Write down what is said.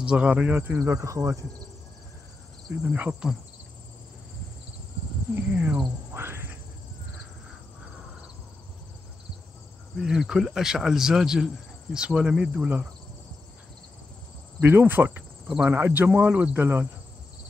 الصغاريات ذاك اخواتي يريدن يحطن. بيهن كل أشعل زاجل يسوى له $100 بدون فك، طبعا على الجمال والدلال.